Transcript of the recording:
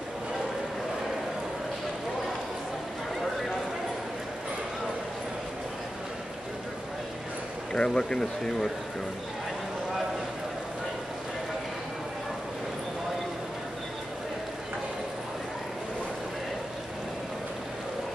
Guy looking to see what's going.